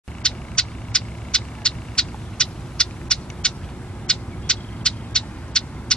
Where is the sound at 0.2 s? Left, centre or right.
Centre.